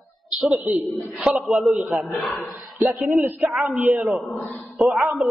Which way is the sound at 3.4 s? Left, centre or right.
Centre.